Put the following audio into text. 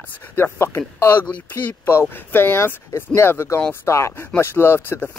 They're fucking ugly people. Fans, it's never gonna stop. Much love to the